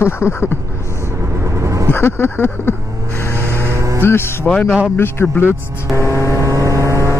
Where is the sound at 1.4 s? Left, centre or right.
Right.